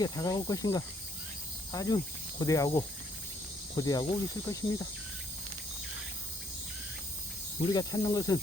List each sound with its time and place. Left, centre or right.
0.0 s speech: centre
7.7 s speech: centre